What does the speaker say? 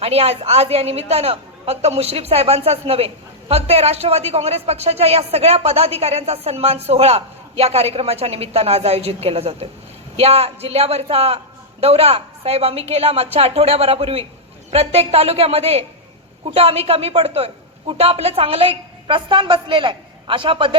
आणि आज आज या निमित्तानं फक्त मुश्रीफ साहेबांचाच नव्हे, फक्त राष्ट्रवादी काँग्रेस पक्षाच्या या सगळ्या पदाधिकाऱ्यांचा सन्मान सोहळा या कार्यक्रमाच्या निमित्तानं आज आयोजित केला जातोय. या जिल्ह्याभरचा दौरा साहेब आम्ही केला मागच्या आठवड्याभरापूर्वी. प्रत्येक तालुक्यामध्ये कुठं आम्ही कमी पडतोय, कुठं आपलं चांगलं एक प्रस्थान बसलेलं आहे, अशा पद्धती.